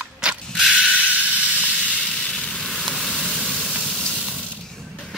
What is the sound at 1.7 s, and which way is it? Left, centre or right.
Sizzle, centre.